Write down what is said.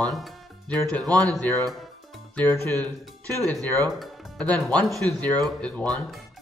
1, 0 choose 1 is 0, 0 choose 2 is 0, and then 1 choose 0 is 1.